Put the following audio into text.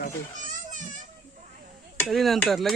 तरी नंतर लगेच.